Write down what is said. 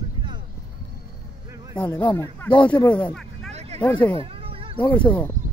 Dale, vamos. 2 por 2. 2 versus 2. 2 versus 2.